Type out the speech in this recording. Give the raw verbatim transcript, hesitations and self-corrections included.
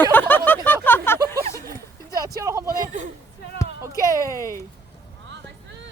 한번 해줘. 진짜 cheer up 한번 해. 오케이.